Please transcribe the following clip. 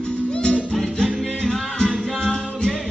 हर जंग में हार जाओगे।